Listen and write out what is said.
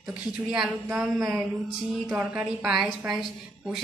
তো খিচুড়ি, আলুর দম, লুচি, তরকারি, পায়েস।